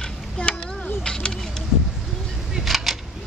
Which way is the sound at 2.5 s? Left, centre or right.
Centre.